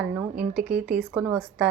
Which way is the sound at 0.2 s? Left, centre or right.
Centre.